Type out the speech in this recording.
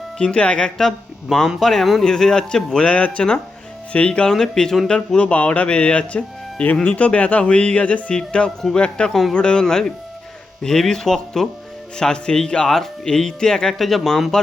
কিন্তু এক একটা বাম্পার এমন এসে যাচ্ছে বোঝা যাচ্ছে না, সেই কারণে পেছনটার পুরো বারোটা বেজে যাচ্ছে। এমনি তো ব্যথা হয়েই গেছে, সিটটা খুব একটা কমফোর্টেবল নয়, হেভি শক্ত। সেই আর এইতে এক একটা যা বাম্পার।